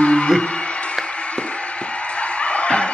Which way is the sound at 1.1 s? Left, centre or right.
Left.